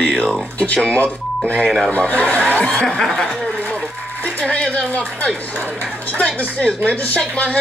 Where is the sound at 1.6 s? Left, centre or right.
Centre.